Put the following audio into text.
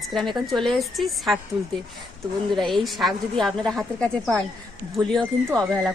আজকে আমি এখন চলে এসেছি শাক তুলতে। তো বন্ধুরা, এই শাক যদি আপনারা হাতের কাছে পান, ভুলিও কিন্তু অবহেলা।